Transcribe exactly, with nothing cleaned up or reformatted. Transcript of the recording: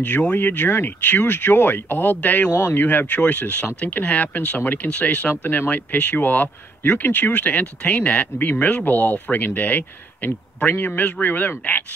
Enjoy your journey. Choose joy. All day long you have choices. Something can happen. Somebody can say something that might piss you off. You can choose to entertain that and be miserable all friggin' day and bring your misery with them. That